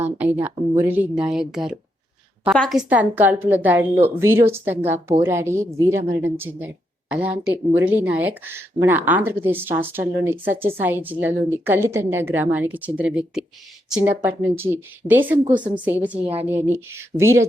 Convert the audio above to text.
అయిన మురళీ నాయక్ గారు పాకిస్తాన్ కాల్పుల దాడిలో వీరోచితంగా పోరాడి వీరమరణం చెందాడు. అలాంటి మురళీ నాయక్ మన ఆంధ్రప్రదేశ్ రాష్ట్రంలోని సత్యసాయి జిల్లాలోని కల్లితండా గ్రామానికి చెందిన వ్యక్తి. చిన్నప్పటి నుంచి దేశం కోసం సేవ చేయాలి అని వీర